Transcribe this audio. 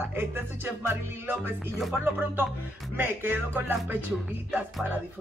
Este es su chef Marilyn López y yo por lo pronto me quedo con las pechuguitas para disfrutar.